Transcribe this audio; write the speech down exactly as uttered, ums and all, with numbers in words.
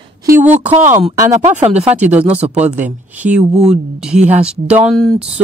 He will come, and apart from the fact he does not support them, he would he has done so.